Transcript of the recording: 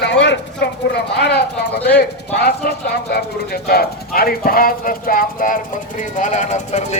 संपूर्ण महाराष्ट्रामध्ये 62 आमदार निवडून येतात आणि 62 आमदार मंत्री झाल्यानंतर.